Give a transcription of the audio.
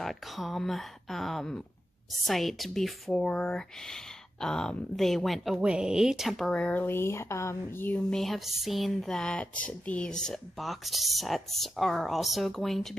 .com site before they went away temporarily, you may have seen that these boxed sets are also going to